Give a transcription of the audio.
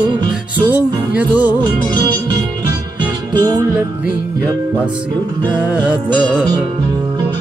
Soñador, tú la niña apasionada.